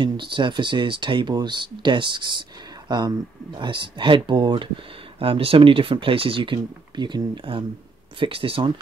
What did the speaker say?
Surfaces, tables, desks, headboard. There's so many different places you can fix this on.